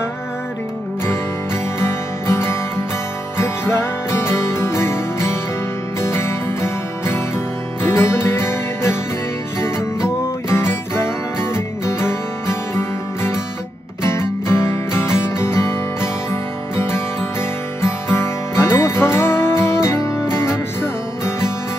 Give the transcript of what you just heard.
Sliding away, slip sliding away. You know, the nearer your destination, the more you slip sliding away. I know a father who had a son.